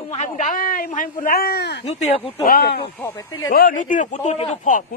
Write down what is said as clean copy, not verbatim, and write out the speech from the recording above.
Mus hais puag nrad, mus hais puag nrad. Hnub twg yog kuv tuag tiam tuag phom pem tej liaj, hnub twg yog kuv tuag tiam tuag phom kuv.